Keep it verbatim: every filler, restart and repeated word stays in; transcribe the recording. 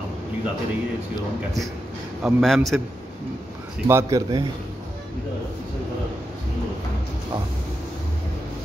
Please आते रहिए, it's your own cafe. अब मैम से बात करते हैं। हाँ।